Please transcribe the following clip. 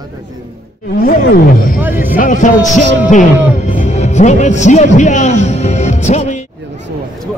World Marathon champion from Ethiopia, Tommy.